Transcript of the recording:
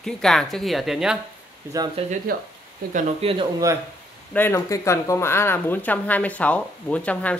Kỹ càng trước khi trả tiền nhé. Thì giờ mình sẽ giới thiệu cây cần đầu tiên cho mọi người. Đây là một cây cần có mã là 426 426.